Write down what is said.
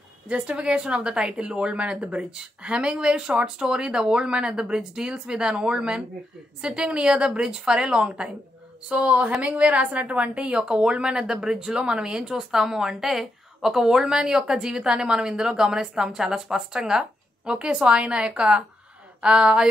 Justification of the title Old Man at the Bridge. Hemingway short story The Old Man at the Bridge deals with an old man sitting near the bridge for a long time. So Hemingway రాసినటువంటి ఈ యొక్క old man at the బ్రిడ్జ్లో మనం ఏం చూస్తాము అంటే ఒక old man యొక్క జీవితాన్ని మనం ఇందులో గమనిస్తాం చాలా స్పష్టంగా. ఓకే, సో ఆయన యొక్క ఆ